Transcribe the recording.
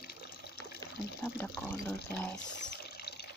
I love the color, guys.